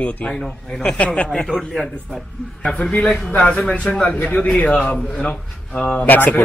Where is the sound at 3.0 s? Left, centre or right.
Centre.